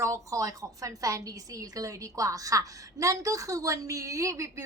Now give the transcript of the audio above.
รอคอยของแฟนๆ DC กันเลยดีกว่าค่ะ นั่นก็คือวันนี้บิบิ